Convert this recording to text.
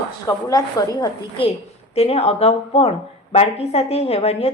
કબૂલાત કરી હતી કે તેને અગાઉ પણ બાળકી સાથે હેવાનિયત.